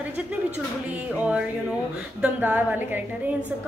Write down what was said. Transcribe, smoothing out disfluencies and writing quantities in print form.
जितने भी चुलबुली और दमदार वाले कैरेक्टर हैं, इन सब का।